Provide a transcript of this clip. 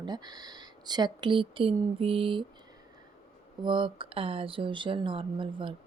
Chakli ತಿಂದ್ವಿ. Work as usual, normal work.